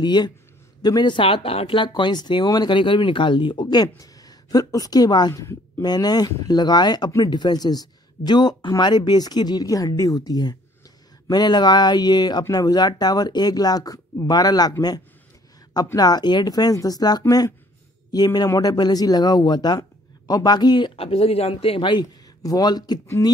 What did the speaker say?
लिए। जो मेरे 7-8 लाख कॉइन्स थे वो मैंने करीब करीब निकाल लिए। ओके, फिर उसके बाद मैंने लगाए अपने डिफेंसेस, जो हमारे बेस की रीढ़ की हड्डी होती है। मैंने लगाया ये अपना विजार्ड टावर 1 लाख 12 लाख में, अपना एयर डिफेंस 10 लाख में, ये मेरा मोटर पहले से ही लगा हुआ था। और बाकी आप जैसा कि जानते हैं भाई वॉल कितनी।